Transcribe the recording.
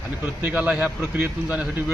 आणि प्रत्येकाला ह्या प्रक्रियेतून जाण्यासाठी वेळ.